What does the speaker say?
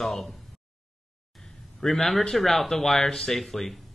Remember to route the wires safely.